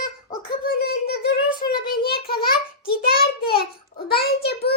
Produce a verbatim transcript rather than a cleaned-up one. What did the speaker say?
O kapının önünde durur, sonra beni yakalar giderdi. Bence bu.